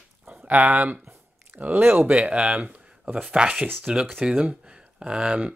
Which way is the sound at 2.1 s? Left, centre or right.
Right.